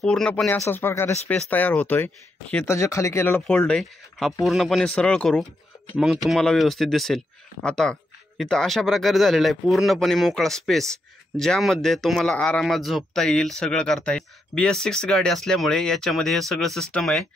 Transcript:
पूर्णपणे असाच प्रकारे स्पेस तयार होतोय. हे तर जे खाली केलेला फोल्ड आहे हा पूर्णपणे सरळ करू, मग तुम्हाला व्यवस्थित दिसेल. आता इथं अशा प्रकारे झालेला आहे पूर्णपणे मोकळा स्पेस, ज्यामध्ये तुम्हाला आरामात झोपता येईल, सगळं करता येईल. BS6 गाडी असल्यामुळे याच्यामध्ये हे सगळं सिस्टम आहे.